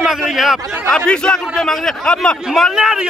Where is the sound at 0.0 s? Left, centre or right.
Centre.